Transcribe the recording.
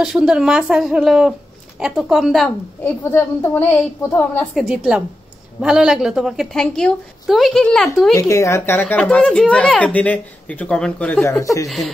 সুন্দর মাছ আর হলো এত কম দাম, এই প্রথম তো মনে হয় এই প্রথম আমরা আজকে জিতলাম। ভালো লাগলো, তোমাকে thank you. তুমি কিনলা, তুমি আর কারা কারা মাছ কিনছে আজকের দিনে একটু কমেন্ট করে জানান। শেষ দিন।